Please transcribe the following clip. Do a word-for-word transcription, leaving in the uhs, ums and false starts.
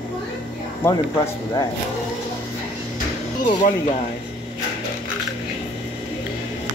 I'm unimpressed with that. A little runny guys.